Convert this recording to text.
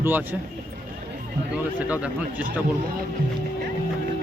আছে, আমি তোমাকে সেটাও দেখানোর চেষ্টা করব।